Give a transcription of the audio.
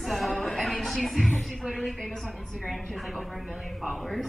So, I mean, she's literally famous on Instagram. She has like over 1 million followers.